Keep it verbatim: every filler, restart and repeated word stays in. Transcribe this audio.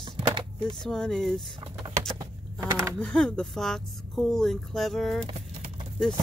This one is um, the fox, cool and clever. This